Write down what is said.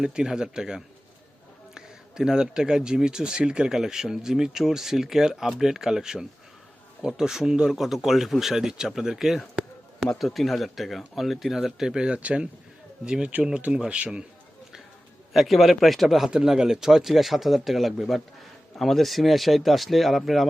3000 টাকা। 3000 টাকা জিমিচু সিল্কের কালেকশন, জিমিচুর সিল্কের আপডেট কালেকশন। কত সুন্দর, কত কোয়ালিটিফুল শাড়ি দিচ্ছে আপনাদেরকে মাত্র 3000 টাকা। অনলি 3000 টাকা পেয়ে যাচ্ছেন জিমিচুর নতুন ভার্সন। একেবারে প্রাইসটা আপনার হাতের নাগালে, 6 থেকে 7 হাজার টাকা লাগবে। বাট আমাদের সিমিয়া শাড়িতে আসলে আর আপনার।